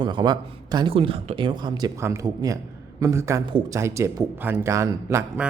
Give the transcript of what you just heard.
หมายความว่าการที่คุณขังตัวเองด้วยความเจ็บความทุกข์เนี่ยมันคือการผูกใจเจ็บผูกพันกันหลักมา